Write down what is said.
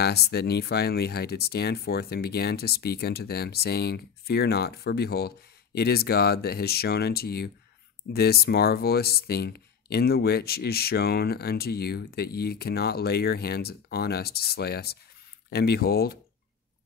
That Nephi and Lehi did stand forth and began to speak unto them, saying, Fear not, for behold, it is God that has shown unto you this marvelous thing, in the which is shown unto you that ye cannot lay your hands on us to slay us. And behold,